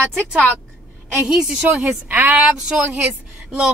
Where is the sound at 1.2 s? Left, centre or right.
Centre.